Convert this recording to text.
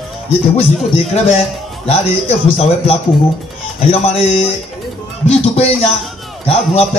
Ye te wizi ko de krebe ya de efusa we plakoro. Ayira mare blitu pe nya ga gun.